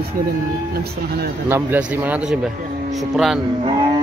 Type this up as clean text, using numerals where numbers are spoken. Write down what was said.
16.500 ya, Mbah. Superan.